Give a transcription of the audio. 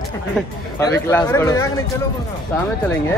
अभी क्लास पढ़ो, शाम में चलेंगे।